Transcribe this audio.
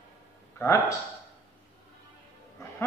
Cut.